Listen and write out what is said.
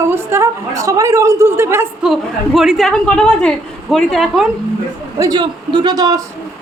অবস্থা, সবাই রং তুলতে ব্যস্ত। ঘড়িতে এখন কটা বাজে? ঘড়িতে এখন ওই যে 2:10।